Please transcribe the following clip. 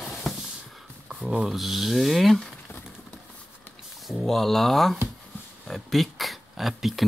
Così. Voilà. Epic, epic.